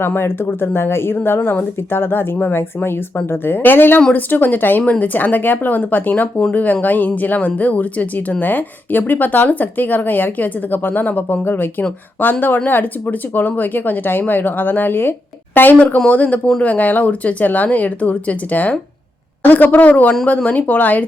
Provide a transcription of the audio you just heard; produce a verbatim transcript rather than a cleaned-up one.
அம்மா எடுத்து கொடுத்துருந்தாங்க. இருந்தாலும் நான் வந்து பித்தால தான் அதிகமாக மேக்ஸிமம் யூஸ் பண்ணுறது. வேலையெல்லாம் முடிச்சுட்டு கொஞ்சம் டைம் இருந்துச்சு. அந்த கேப்பில் வந்து பார்த்தீங்கன்னா பூண்டு, வெங்காயம், இஞ்சிலாம் வந்து உரிச்சு வச்சிட்டு இருந்தேன். எப்படி பார்த்தாலும் சக்தி கரகம் இறக்கி வச்சதுக்கப்புறம் தான் நம்ம பொங்கல் வைக்கணும். வந்த உடனே அடிச்சு பிடிச்சி குழம்பு வைக்க கொஞ்சம் டைம் ஆகிடும். அதனாலேயே டைம் இருக்கும் போது இந்த பூண்டு வெங்காயம்லாம் உரிச்சு வச்சிடலான்னு எடுத்து உரிச்சு வச்சுட்டேன். அதுக்கப்புறம் ஒரு ஒன்பது மணி போல் ஆயிடுச்சு.